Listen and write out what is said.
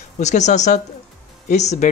उसके साथ साथ इस बेड।